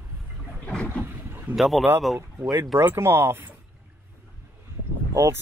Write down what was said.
Doubled up, but Wade broke him off. Old